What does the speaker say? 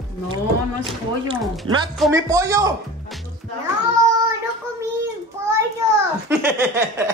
No, no es pollo. ¡Max, comí pollo! No, no comí pollo.